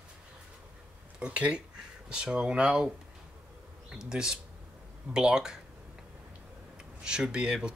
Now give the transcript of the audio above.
Okay, so now this block should be able